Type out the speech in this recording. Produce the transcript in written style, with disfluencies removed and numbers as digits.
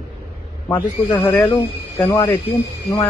M-a dus cu Zăhărelu, că nu are timp, nu mai